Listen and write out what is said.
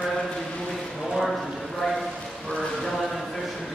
Going to be moving to orange, is it right for Dylan and Fisher?